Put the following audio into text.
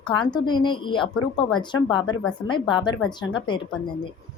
కాంతులీనే ఈ అపురూప వజ్రం బాబర్ వశమై బాబర్ వజ్రంగా పేరు పొందింది.